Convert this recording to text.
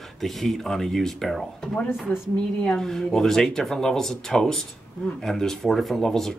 the heat on a used barrel. What is this medium? Well, there's 8 different levels of toast, and there's 4 different levels of